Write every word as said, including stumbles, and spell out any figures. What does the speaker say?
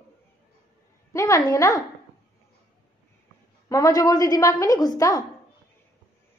नहीं माननी है ना? मम्मा जो बोलती दिमाग में नहीं घुसता।